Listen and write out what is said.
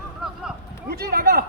우진 나가.